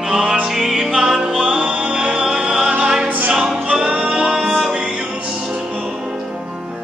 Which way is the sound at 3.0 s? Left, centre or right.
Right.